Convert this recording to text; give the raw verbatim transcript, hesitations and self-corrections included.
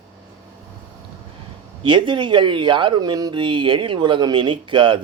எதிரிகள் யாருமின்றி எழில் உலகம் இனிக்காது.